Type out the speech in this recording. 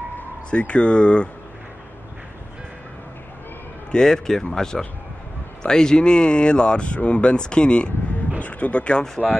C'est que كيف كيف معجر، بصح يجيني large ونبان skinny، surtout دوكا flat.